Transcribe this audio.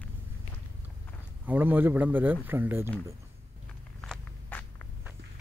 അവിടെ മുതൽ ഇവിടം വരെ ഫ്രണ്ടേജ് ഉണ്ട്.